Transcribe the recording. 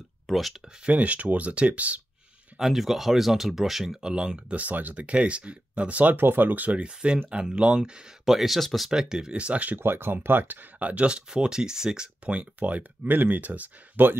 Brushed finish towards the tips. And you've got horizontal brushing along the sides of the case. Now the side profile looks very thin and long, but it's just perspective. It's actually quite compact at just 46.5 millimeters. But